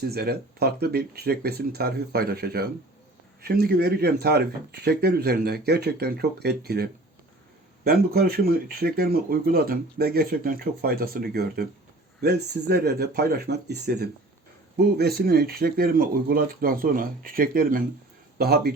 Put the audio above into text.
Sizlere farklı bir çiçek besin tarifi paylaşacağım. Şimdiki vereceğim tarif çiçekler üzerinde gerçekten çok etkili. Ben bu karışımı çiçeklerime uyguladım ve gerçekten çok faydasını gördüm. Ve sizlerle de paylaşmak istedim. Bu besini çiçeklerime uyguladıktan sonra çiçeklerimin daha bir